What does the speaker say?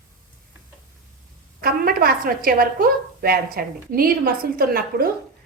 కమ్మటి వాసన వచ్చే వరకు వేయించండి. నీరు మసులుతున్నప్పుడు